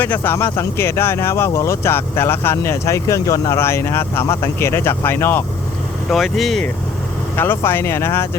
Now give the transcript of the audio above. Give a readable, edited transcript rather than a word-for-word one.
ก็จะสามารถสังเกตได้นะฮะว่าหัวรถจักรแต่ละคันเนี่ยใช้เครื่องยนต์อะไรนะฮะสามารถสังเกตได้จากภายนอก โดยที่ การรถไฟเนี่ยนะฮะจะ